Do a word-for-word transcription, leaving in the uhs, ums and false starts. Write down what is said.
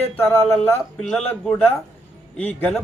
తరాలల్లా పిల్లలకు కూడా ఈ గణ.